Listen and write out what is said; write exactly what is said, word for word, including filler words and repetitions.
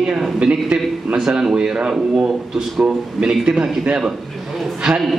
بنكتب مثلا ويرا وو توسكو، بنكتبها كتابة. هل؟